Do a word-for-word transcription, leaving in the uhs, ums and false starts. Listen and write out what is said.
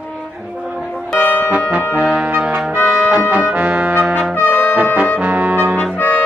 (no speech)